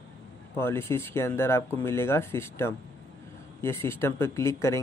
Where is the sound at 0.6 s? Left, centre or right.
Centre.